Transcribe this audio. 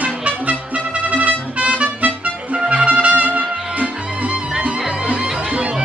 (no speech)